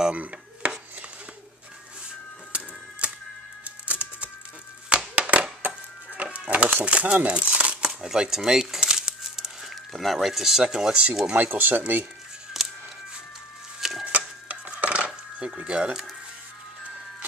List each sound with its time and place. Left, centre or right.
0.1 s dishes: right
3.6 s typewriter: right
4.8 s a sound: right
6.8 s speech: right
7.2 s crumpling: right
8.0 s crumpling: centre
11.3 s speech: right
12.6 s music: centre
13.7 s a sound: centre
14.0 s cutlery: right
15.3 s speech: right